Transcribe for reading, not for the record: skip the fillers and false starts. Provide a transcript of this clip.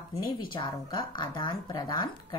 अपने विचारों का आदान प्रदान।